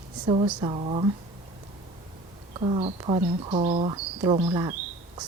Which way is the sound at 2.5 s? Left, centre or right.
Centre.